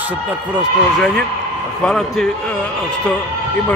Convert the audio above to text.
Takvo raspoloženje. Hvala ti što imaš.